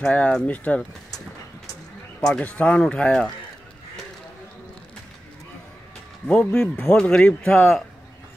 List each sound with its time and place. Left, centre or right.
0.0 s speech: centre
2.2 s speech: centre
6.2 s speech: centre